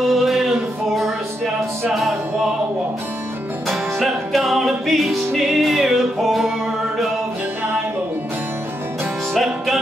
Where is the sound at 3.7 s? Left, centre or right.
Centre.